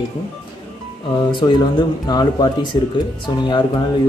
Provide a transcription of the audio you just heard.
இருக்கும். ஸோ இதில் வந்து 4 பார்ட்டிஸ் இருக்குது. ஸோ நீங்கள் யாருக்கு வேணாலும்.